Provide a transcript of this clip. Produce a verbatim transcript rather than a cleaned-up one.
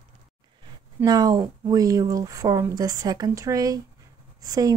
Now we will form the second ray, same.